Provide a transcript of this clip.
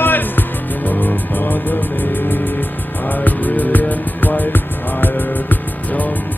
Don't bother me, I really am quite tired. Don't.